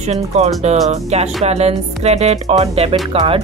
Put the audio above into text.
Called cash balance, credit or debit card.